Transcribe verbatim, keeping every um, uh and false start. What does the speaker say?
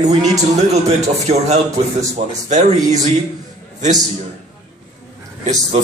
We need a little bit of your help with this one. It's very easy. This year is the